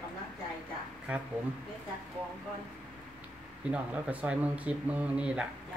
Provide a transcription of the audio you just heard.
กำลังใจจ้ะ ครับผม เดี๋ยวจัดของก่อน พี่น้องเราก็ซอยเบิ่งคลิปเบิ่งนี่ล่ะ